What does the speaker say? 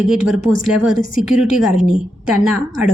गेटवर पोहोचल्यावर सिक्युरिटी गार्डने त्यांना अडवलं.